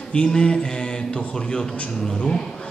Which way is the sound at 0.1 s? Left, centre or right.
Centre.